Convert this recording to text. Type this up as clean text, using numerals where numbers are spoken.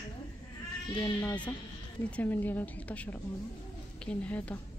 ديال نازا اللي الثمن ديالو 13 اورو. كاين هذا.